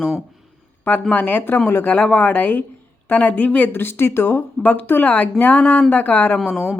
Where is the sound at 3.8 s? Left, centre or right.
Left.